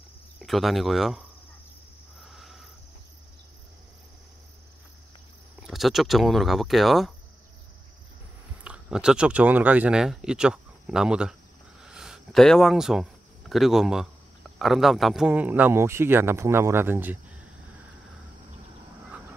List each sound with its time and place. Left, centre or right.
0.4 s speech: centre
2.2 s a sound: centre
5.6 s speech: centre
8.6 s speech: centre
11.8 s a sound: centre
14.6 s a man's voice: centre